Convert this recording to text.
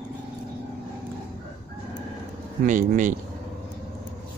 မေႇမေႇ။